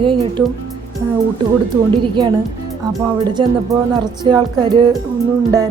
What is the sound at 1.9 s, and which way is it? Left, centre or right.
Speech, centre.